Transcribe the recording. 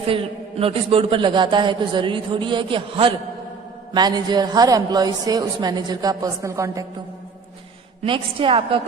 फिर notice board पर लगाता है, तो जरूरी थोड़ी है कि हर मैनेजर, हर एम्प्लॉय से उस मैनेजर का पर्सनल कॉन्टेक्ट हो। नेक्स्ट है आपका।